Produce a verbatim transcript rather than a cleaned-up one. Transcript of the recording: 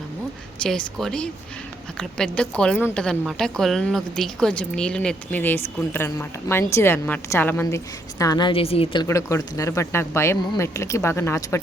చేసుకొని అక్కడ పెద్ద కొలను ఉంటుంది అనమాట. కొలనులోకి దిగి కొంచెం నీళ్ళు నెత్తి మీద వేసుకుంటారు అనమాట, మంచిది అనమాట. చాలామంది స్నానాలు చేసి ఈతలు కూడా కొడుతున్నారు. బట్ నాకు భయము, మెట్లకి బాగా నాచు.